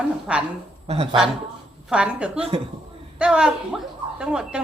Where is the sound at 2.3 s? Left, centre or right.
Right.